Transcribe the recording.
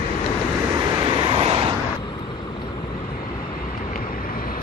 (no speech)